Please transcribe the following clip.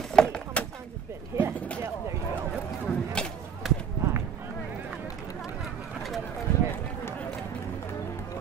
See how many times it's been hit. Yep, there you go. All right.